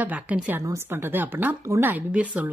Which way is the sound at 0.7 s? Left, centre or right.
Right.